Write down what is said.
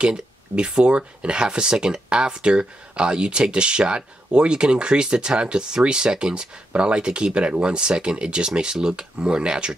Before and half a second after you take the shot, or you can increase the time to 3 seconds, but I like to keep it at 1 second. It just makes it look more natural.